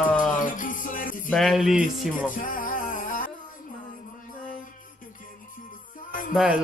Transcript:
Bellissimo. Bello.